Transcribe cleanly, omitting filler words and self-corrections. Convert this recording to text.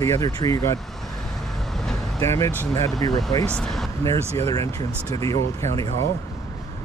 The other tree got damaged and had to be replaced. And there's the other entrance to the old county hall.